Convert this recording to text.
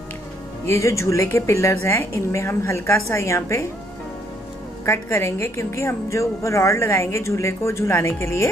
ये जो झूले के पिलर्स हैं इनमें हम हल्का सा यहाँ पे कट करेंगे, क्योंकि हम जो ऊपर रॉड लगाएंगे झूले को झुलाने के लिए।